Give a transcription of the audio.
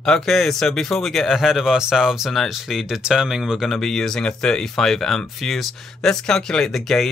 Okay, so before we get ahead of ourselves and actually determine we're going to be using a 35 amp fuse, let's calculate the gauge.